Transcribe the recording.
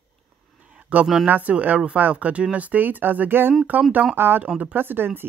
Governor Nasir El-Rufai of Kaduna State has again come down hard on the presidency.